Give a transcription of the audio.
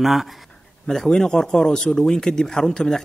Madaxweyne Qoorqoor oo soo dhoweyn kadib xarunta.